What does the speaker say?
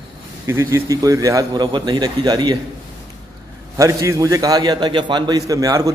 किसी चीज़ की कोई लिहाज मुरव्वत नहीं रखी जा रही है। हर चीज़ मुझे कहा गया था कि अफ़ान भाई इसका मेयार को।